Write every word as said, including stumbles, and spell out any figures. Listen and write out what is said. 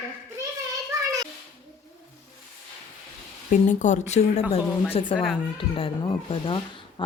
പിന്നെ കുറച്ചുകൂടെ ബലൂൺസൊക്കെ വാങ്ങിയിട്ടുണ്ടായിരുന്നു. അപ്പോൾ അതാ.